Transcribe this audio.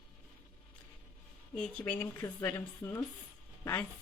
İyi ki benim kızlarımsınız. Ben